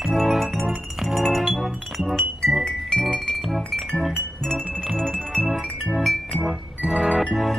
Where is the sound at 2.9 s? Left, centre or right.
Centre.